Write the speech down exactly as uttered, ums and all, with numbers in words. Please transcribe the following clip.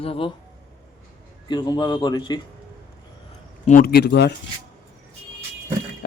দেখো কীরকমভাবে করেছি মুরগির ঘর।